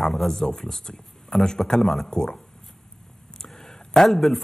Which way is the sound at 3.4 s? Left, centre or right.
Centre.